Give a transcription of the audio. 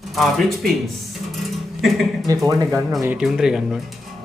ආ, බ්‍රිජ් පින්ස්. මේ ෆෝන් එක ගන්නවා, මේ ටියුනර් එක ගන්න ඕනේ.